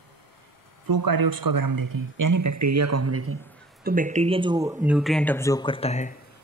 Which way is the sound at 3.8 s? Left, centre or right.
Right.